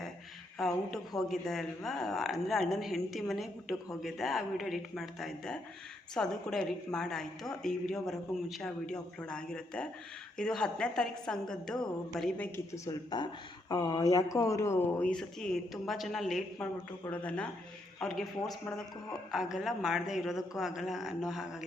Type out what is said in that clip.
ಊಟಕ್ಕೆ ಹೋಗಿದ್ದೆ ಅಲ್ವಾ, ಅಂದರೆ ಅಣ್ಣನ ಹೆಂಡತಿ ಮನೆಗೆ ಊಟಕ್ಕೆ ಹೋಗಿದ್ದೆ. ಆ ವಿಡಿಯೋ ಎಡಿಟ್ ಮಾಡ್ತಾಯಿದ್ದೆ. ಸೊ ಅದು ಕೂಡ ಎಡಿಟ್ ಮಾಡಾಯಿತು. ಈ ವಿಡಿಯೋ ಬರೋಕ್ಕೂ ಮುಂಚೆ ಆ ವಿಡಿಯೋ ಅಪ್ಲೋಡ್ ಆಗಿರುತ್ತೆ. ಇದು 10ನೇ ತಾರೀಕು ಸಂಘದ್ದು ಬರಿಬೇಕಿತ್ತು ಸ್ವಲ್ಪ. ಯಾಕೋ ಅವರು ಈ ಸತಿ ತುಂಬ ಜನ ಲೇಟ್ ಮಾಡಿಬಿಟ್ರು ಕೊಡೋದನ್ನು. ಅವ್ರಿಗೆ ಫೋರ್ಸ್ ಮಾಡೋದಕ್ಕೂ ಆಗಲ್ಲ, ಮಾಡದೇ ಇರೋದಕ್ಕೂ ಆಗಲ್ಲ ಅನ್ನೋ ಹಾಗಾಗಿತ್ತು.